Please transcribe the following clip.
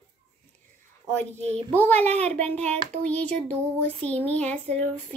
और ये बो वाला हेयर बैंड है। तो ये जो दो वो सेम ही है, सिर्फ।